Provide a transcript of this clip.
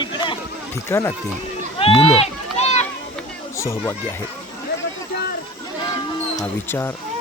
ठिकाणातील मुलं सहभागी आहेत. हा विचार.